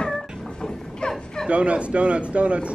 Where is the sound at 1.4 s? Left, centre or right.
Right.